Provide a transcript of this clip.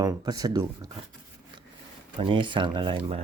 ล่องพัสดุนะครับ วันนี้สั่งอะไรมา